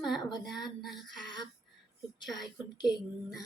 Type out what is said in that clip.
มะวดานนะครับ ลูกชายคนเก่งนะ